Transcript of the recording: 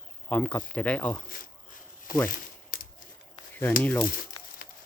พร้อมกับจะได้เอา กล้วย เครือนี้ลง